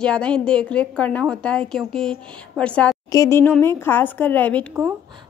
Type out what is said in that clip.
ज़्यादा ही देख रेख करना होता है, क्योंकि बरसात के दिनों में खासकर रैबिट को।